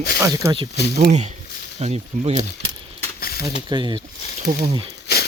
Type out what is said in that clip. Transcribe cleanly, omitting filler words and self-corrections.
아직까지 분봉이, 아니 분봉이 아니, 아직까지 토봉이.